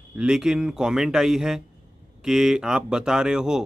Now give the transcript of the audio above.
लेकिन कमेंट आई है कि आप बता रहे हो।